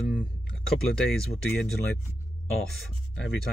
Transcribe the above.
A couple of days with the engine light off every time.